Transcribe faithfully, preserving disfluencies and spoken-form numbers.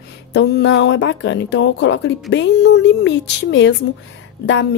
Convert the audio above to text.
Então, não é bacana. Então, eu coloco ali bem no limite mesmo da minha.